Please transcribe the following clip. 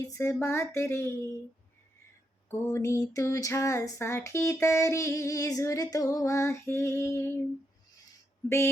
बात रे, कोणी तुझ्यासाठी तरी झुरतो आहे.